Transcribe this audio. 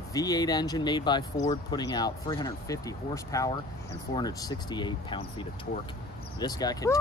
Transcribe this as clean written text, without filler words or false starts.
V8 engine made by Ford, putting out 350 horsepower and 468 pound-feet of torque. This guy can